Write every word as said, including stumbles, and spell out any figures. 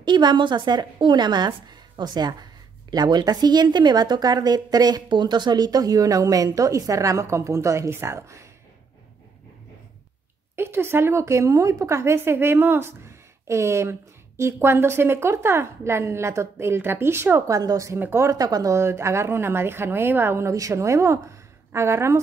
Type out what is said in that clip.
Y vamos a hacer una más, o sea, la vuelta siguiente me va a tocar de tres puntos solitos y un aumento y cerramos con punto deslizado. Esto es algo que muy pocas veces vemos, eh, y cuando se me corta la, la, el trapillo, cuando se me corta, cuando agarro una madeja nueva, un ovillo nuevo, agarramos.